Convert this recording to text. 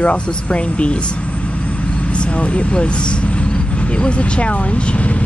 Were also spraying bees. So it was a challenge.